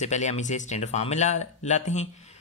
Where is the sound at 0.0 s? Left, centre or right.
Centre.